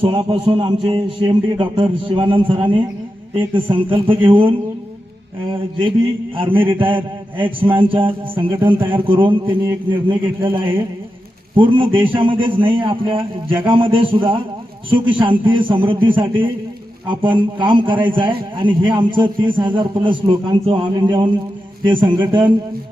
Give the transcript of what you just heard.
16पासून आमचे CMD doctor Shivanand सरांनी एक संकल्प घेऊन जे बी आर्मी रिटायर एक्समॅनच्या संघटन तयार करून त्यांनी एक निर्णय घेतलेला आहे. पूर्ण देशामध्येच नाही, आपल्या जगामध्ये सुद्धा सुख, शांती, समृद्धीसाठी आपण काम करायचं आहे. आणि हे आमचं 30,000 प्लस लोकांचं ऑल इंडियाहून हे संघटन.